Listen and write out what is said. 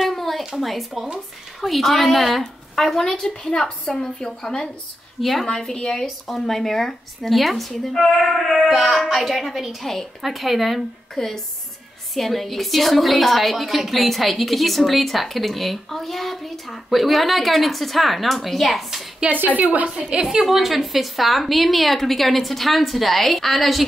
My amazeballs. What are you doing there? I wanted to pin up some of your comments from my videos on my mirror so then I can see them. But I don't have any tape. Okay then. Because Sienna used use some blue tape. You could blue tape. You could use some blue tack, couldn't you? Oh yeah, blue tack. We are now going into town, aren't we? Yes. Yes, if you're wondering, Fizz fam, me and Mia are going to be going into town today, and as you